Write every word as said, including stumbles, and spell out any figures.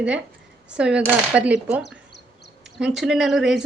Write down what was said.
ಇದೆ. ಸೊ ಇವಾಗ upper lip. Actually ನಾನು ರೇಸರ್.